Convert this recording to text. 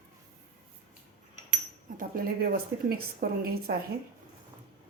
आता आपल्याला हे व्यवस्थित मिक्स करून घ्यायचं आहे.